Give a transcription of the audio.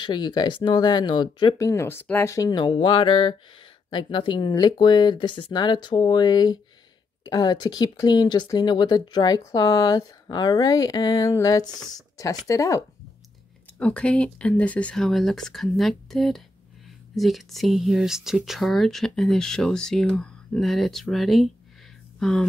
Sure you guys know that. No dripping, no splashing, no water, like nothing liquid. This is not a toy. To keep clean, just clean it with a dry cloth. All right, and let's test it out. Okay, and this is how it looks connected. As you can see, here's to charge, and it shows you that it's ready.